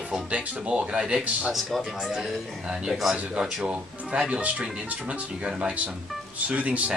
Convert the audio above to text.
Dexter Moore. G'day, Dex. Hi, Scott. Hi, And you guys have got your fabulous stringed instruments, and you're going to make some soothing sounds.